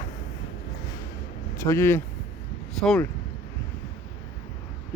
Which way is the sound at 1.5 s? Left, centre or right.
Centre.